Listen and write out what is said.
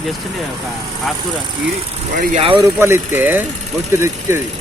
తెస్తుండే ఒక ఆకుకూర. వాడికి 50 రూపాయలు ఇస్తే బొచ్చు తెచ్చేది.